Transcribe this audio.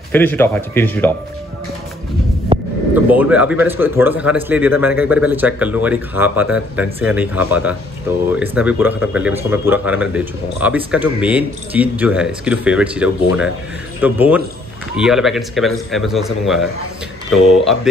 Finish it off Hachi, finish it off. तो bowl में अभी मैंने इसको थोड़ा सा खाना इसलिए दिया था, मैंने कहा एक बार पहले चेक कर लूँगा ये खा पाता है ढंग से या नहीं खा पाता। तो इसने अभी पूरा ख़त्म कर लिया, इसको मैं पूरा खाना मैंने दे चुका हूँ। अब इसका जो मेन चीज़ जो है, इसकी जो फेवरेट चीज़ है वो बोन है। तो बोन ये वाला पैकेट इसके मैंने अमेज़न से मंगवाया है। तो अब।